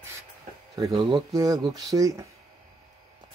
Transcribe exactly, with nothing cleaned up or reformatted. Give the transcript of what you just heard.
Take a look there, look see.